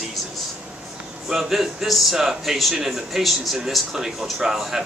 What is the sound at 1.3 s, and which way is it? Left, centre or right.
Speech, centre.